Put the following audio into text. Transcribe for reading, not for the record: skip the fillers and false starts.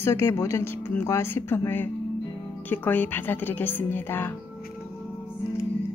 속의 모든 기쁨과 슬픔을 기꺼이 받아들이겠습니다.